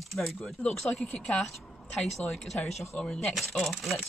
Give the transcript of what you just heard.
Very good. Looks like a Kit Kat, tastes like a Terry's chocolate orange. Next up, let's